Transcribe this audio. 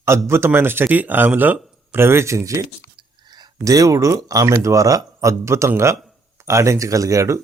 అద్భుతమైన శక్తి ఆమెలో ప్రవేశించి దేవుడు ఆమె ద్వారా అద్భుతంగా ఆడించగలిగాడు.